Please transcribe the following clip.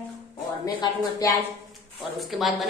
और मैं काटूंगा प्याज और उसके बाद।